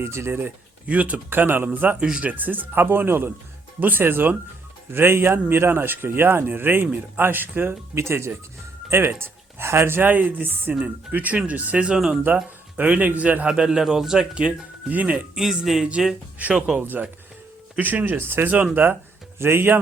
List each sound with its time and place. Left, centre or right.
0.0 s speech: right
0.9 s speech: right
1.3 s speech: right
2.0 s a man's voice: centre
2.3 s speech: right
7.9 s speech: right
11.9 s a man's voice: centre
12.7 s a man's voice: right
15.4 s a man's voice: centre
17.7 s speech: right
18.5 s speech: right
19.4 s speech: right